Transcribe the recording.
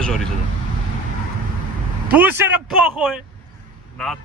Ζορίζεται. Πού είσαι ρε πόχο, ε! Να.